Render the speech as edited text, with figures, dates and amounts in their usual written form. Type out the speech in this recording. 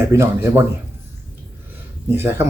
พี่น้องเห็นบ่นี่ นี่ใส่คำ